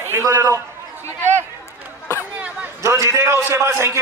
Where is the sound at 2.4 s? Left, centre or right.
Centre.